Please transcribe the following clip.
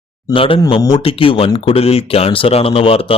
നടൻ മമ്മൂട്ടിക്ക് വൻകുടലിൽ ക്യാൻസറാണെന്ന വാർത്ത.